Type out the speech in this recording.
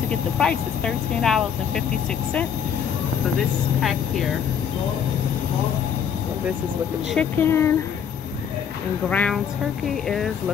To get the price, it's $13.56 for this pack here. So this is what the chicken and ground turkey is looking.